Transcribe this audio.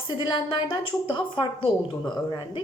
Bahsedilenlerden çok daha farklı olduğunu öğrendik.